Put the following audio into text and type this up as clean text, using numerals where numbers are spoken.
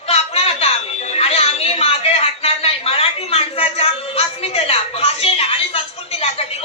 कापणार आता आम्ही आणि आम्ही मागे हटणार नाही. मराठी माणसाच्या अस्मितेला, भाषेला आणि संस्कृतीला जर.